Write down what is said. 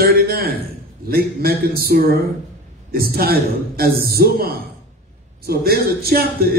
39, late Meccan Surah, is titled Az-Zumar. So there's a chapter.